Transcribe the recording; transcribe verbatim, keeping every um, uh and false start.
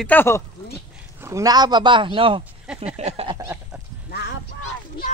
Ito. Kung naa pa ba, no? Naa pa.